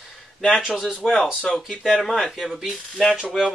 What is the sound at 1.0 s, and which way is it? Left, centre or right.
Speech, centre.